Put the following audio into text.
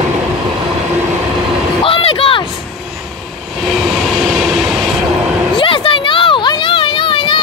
Oh my gosh! Yes, I know! I know, I know, I know!